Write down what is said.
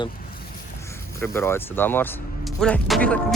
Прибиратися, да, Марс? Гуляй, побігли.